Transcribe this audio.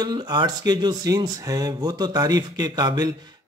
Arts के जो scenes हैं वो तो तारीफ के काबिल।